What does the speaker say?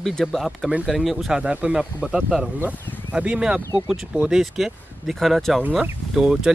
भी जब आप कमेंट करेंगे उस आधार पर मैं आपको बताता रहूँगा। अभी मैं आपको कुछ पौधे इसके दिखाना चाहूँगा, तो चलिए।